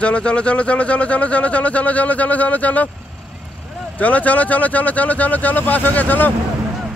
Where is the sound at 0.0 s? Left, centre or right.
Centre.